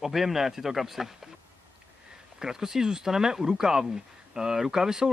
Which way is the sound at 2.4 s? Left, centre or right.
Centre.